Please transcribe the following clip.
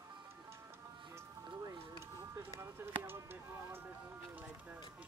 ভাই মুখটা একটু নাড়াচাড়া দিয়ে আবার দেখো, আবার দেখো যে লাইটটা।